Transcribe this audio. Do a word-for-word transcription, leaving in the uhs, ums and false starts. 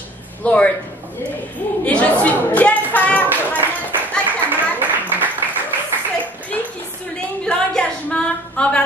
Lord. Et je suis bien fière de remettre à Camac ce prix qui souligne l'engagement envers